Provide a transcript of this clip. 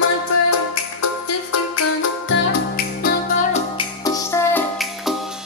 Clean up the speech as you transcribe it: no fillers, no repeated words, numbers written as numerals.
Might break if you're gonna die, my body stay.